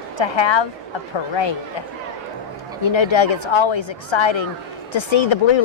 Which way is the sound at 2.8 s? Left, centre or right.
Left.